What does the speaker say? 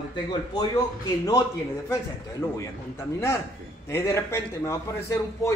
Tengo el pollo que no tiene defensa, entonces lo voy a contaminar. Entonces de repente me va a aparecer un pollo.